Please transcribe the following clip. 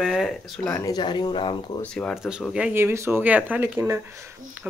मैं सुलाने जा रही हूँ राम को। शिवार तो सो गया, ये भी सो गया था, लेकिन हम।